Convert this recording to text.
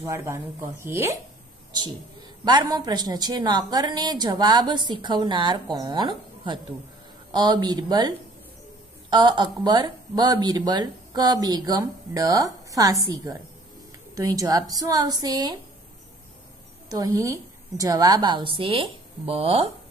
ઉજવાડવાનું કહે છે. 12મો પ્રશ્ન છે, નોકરને જવાબ શીખવનાર કોણ હતું? અ બિરબલ, અ અકબર, બ બિરબલ, ક બેગમ, ડ ફાંસીગર. તો અહીં જવાબ શું આવશે? તો અહીં જવાબ આવશે બ.